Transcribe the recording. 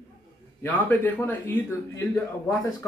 یہاں پہ دیکھو نا، عید ییٚلہِ وَتھ اَسہِ۔